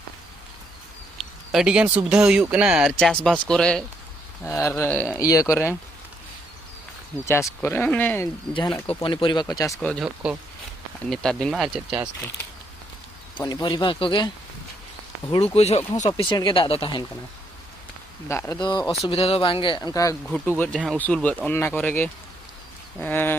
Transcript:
ᱟᱹᱰᱤᱜᱟᱱ ᱥᱩᱵᱤᱫᱷᱟ ᱦᱩᱭᱩᱜ ᱠᱟᱱᱟ᱾ ᱟᱨ ᱪᱟᱥᱵᱟᱥ ᱠᱚᱨᱮ ᱟᱨ ᱤᱭᱟᱹ ᱠᱚᱨᱮ, ᱪᱟᱥ ᱠᱚᱨᱮ, ᱢᱟᱱᱮ ᱡᱟᱦᱟᱱᱟᱜ ᱠᱚ ᱯᱚᱱᱤᱯᱚᱨᱤᱵᱟ ᱠᱚ ᱪᱟᱥ ᱠᱚ ᱡᱚᱦᱚᱜ ᱠᱚ, ᱱᱮᱛᱟᱨ ᱫᱤᱱ ᱢᱟ ᱟᱨ ᱪᱮᱫ ᱪᱟᱥ ᱠᱚ, ᱯᱚᱱᱤᱯᱚᱨᱤᱵᱟ ᱠᱚᱜᱮ, ᱦᱩᱲᱩ ᱠᱚ ᱡᱚᱦᱚᱜ ᱠᱚᱦᱚᱸ ᱥᱟᱯᱷᱤᱥᱤᱭᱮᱱᱴ ᱜᱮ ᱫᱟᱜ ᱫᱚ ᱛᱟᱦᱮᱱ ᱠᱟᱱᱟ᱾ ᱫᱟᱜ ᱨᱮᱫᱚ ᱚᱥᱩᱵᱤᱫᱷᱟ ᱫᱚ ᱵᱟᱝᱜᱮ᱾ ᱚᱱᱠᱟ ᱜᱷᱩᱴᱩ ᱵᱟᱹᱫᱽ, ᱡᱟᱦᱟᱸ ᱩᱥᱩᱞ ᱵᱟᱹᱫᱽ, ᱚᱱᱟ ᱠᱚᱨᱮ ᱜᱮ᱾